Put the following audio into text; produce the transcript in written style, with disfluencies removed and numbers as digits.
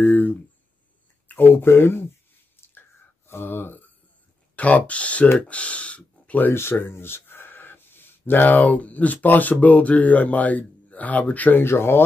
Open top 6 placings. Now, this possibility I might have a change of heart.